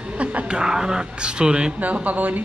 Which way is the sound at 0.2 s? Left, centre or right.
Right.